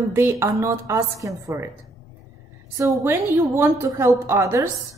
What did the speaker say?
They are not asking for it. So when you want to help others,